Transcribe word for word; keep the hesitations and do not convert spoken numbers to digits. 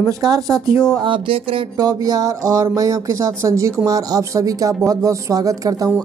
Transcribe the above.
नमस्कार साथियों, आप देख रहे हैं टॉप बिहार और मैं आपके साथ संजीव कुमार आप सभी का बहुत बहुत स्वागत करता हूं।